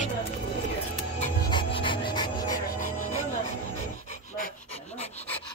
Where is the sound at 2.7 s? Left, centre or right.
Left.